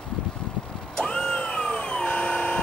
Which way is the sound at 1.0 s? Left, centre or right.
Centre.